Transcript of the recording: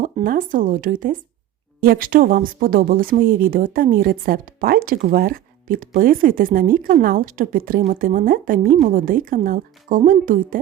Насолоджуйтесь! Якщо вам сподобалось моє відео та мій рецепт, пальчик вверх, підписуйтесь на мій канал, щоб підтримати мене та мій молодий канал. Коментуйте.